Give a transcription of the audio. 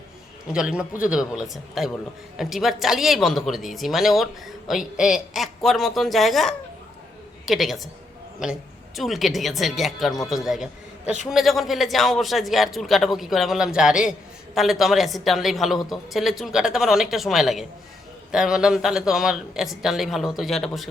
জলির মা পুজো দেবে বলেছে তাই বললো। আমি ট্রিমার চালিয়েই বন্ধ করে দিয়েছি, মানে ওর ওই এক কর মতন জায়গা কেটে গেছে, মানে চুল কেটে গেছে আর কি, এক কর মতন জায়গা। তা শুনে যখন ফেলেছি অবশ্য আজকে আর চুল কাটাবো কী করে, আমি বললাম যা রে, তাহলে তো আমার অ্যাসিড টানলেই ভালো হতো। ছেলে চুল কাটাতে আমার অনেকটা সময় লাগে, তাই আমি বললাম তাহলে তো আমার অ্যাসিড টানলেই ভালো হতো, ওই জায়গাটা বসে।